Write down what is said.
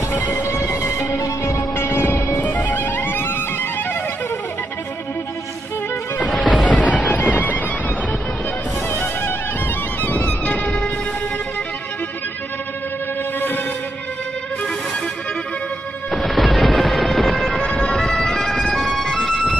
(no speech)